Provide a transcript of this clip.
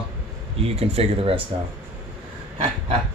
You can figure the rest out.